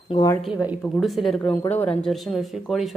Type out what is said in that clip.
உங்கள் வாழ்க்கையை இப்போ குடிசையில் இருக்கிறவங்க கூட ஒரு 5 வருஷம் கழிச்சு கோடீஸ்வரர்.